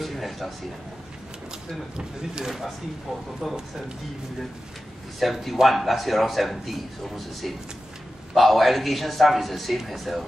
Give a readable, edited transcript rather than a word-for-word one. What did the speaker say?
Same as last year. So that means they are asking for a total of 70 million. 71, last year around 70, so almost the same. But our allocation stuff is the same as the